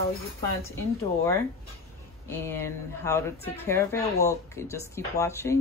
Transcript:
How you plant indoor and how to take care of it. Well, just keep watching.